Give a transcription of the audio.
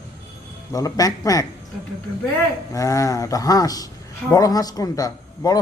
বলো প্যাঁক প্যাঁক। হ্যাঁ, এটা হাঁস। বড় হাঁস কোনটা? বড়।